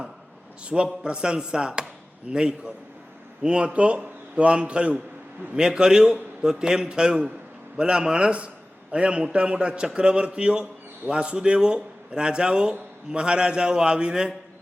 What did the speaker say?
સ્વપ્રશંસા નહીં કરો. હું હતો તો આમ થયું, મેં કર્યું તો તેમ થયું. ભલા માણસ, અહીંયા મોટા મોટા ચક્રવર્તીઓ, વાસુદેવો, રાજાઓ, મહારાજાઓ આવીને.